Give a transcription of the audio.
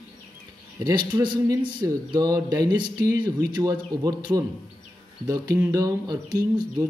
Restoration means the dynasties which was overthrown, the kingdom or kings, those